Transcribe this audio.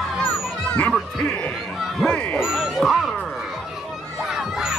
Number 10, May Potter.